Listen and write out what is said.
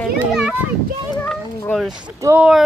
Go to the store.